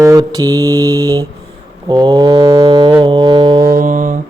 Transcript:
போற்றி. ஓம்.